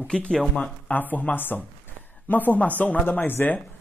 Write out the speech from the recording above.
O que que é uma aformação? Uma aformação nada mais é